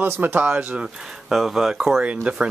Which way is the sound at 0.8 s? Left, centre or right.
Centre.